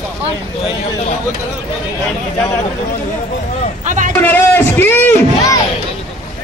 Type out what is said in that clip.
नरेश की।